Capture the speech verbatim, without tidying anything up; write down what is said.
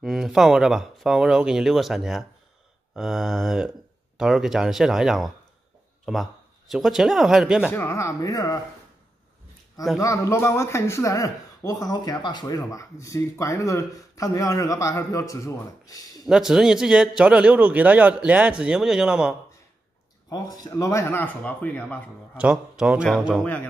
嗯，放我这吧，放我这，我给你留个三天，嗯，到时候给家人协商一下吧，中吧？就我尽量还是别卖。协商啥？没事儿。啊，那老板，我看你实在人，我好好给俺爸说一声吧。行，关于这个谈对象事，俺爸还是比较支持我的。那支持你直接交这留住，给他要恋爱资金不就行了吗？好，老板先那样说吧，回去跟俺爸说说哈。中中中中。我先给